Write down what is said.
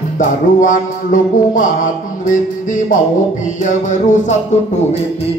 දරුවන් ලොකු මහත් වෙද්දි මව්පියවරු සතුටු වෙති.